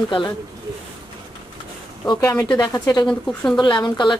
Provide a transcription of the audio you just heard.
Colour. ওকে, আমি একটু দেখাচ্ছি, এটা কিন্তু খুব সুন্দর লেমন কালার।